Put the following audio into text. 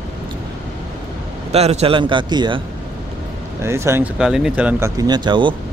Kita harus jalan kaki ya. Jadi sayang sekali ini jalan kakinya jauh.